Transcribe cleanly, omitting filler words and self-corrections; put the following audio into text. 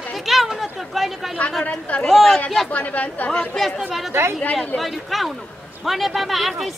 कहाँ हुनु त्यो कहिले कहिले हो, त्यस्तो भएर त कहिले कहाँ हुनु बनेपामा अर्कै।